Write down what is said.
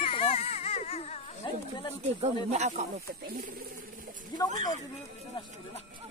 Te gong ni a kap lo pe pe ni.